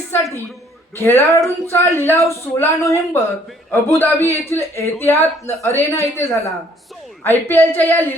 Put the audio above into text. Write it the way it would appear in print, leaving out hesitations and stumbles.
साठी खेळाडूंचा लिलाव 16 नोव्हेंबर अबुधाबी येथील एतिहाद अरेना येथे झाला. IPLच्या या.